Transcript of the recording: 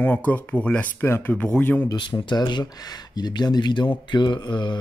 Encore pour l'aspect un peu brouillon de ce montage, il est bien évident que